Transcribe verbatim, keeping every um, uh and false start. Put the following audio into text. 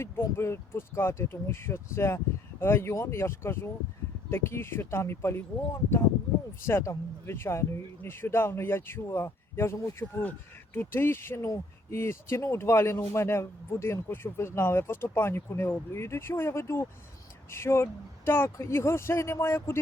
Бомби пускати, тому що це район, я ж кажу, такий, що там і полігон, там, ну, все там, звичайно. І нещодавно я чула, я вже мовчу про ту тріщину і стіну відвалену у мене в будинку, щоб ви знали, я просто паніку не роблю. І до чого я веду, що так, і грошей немає куди.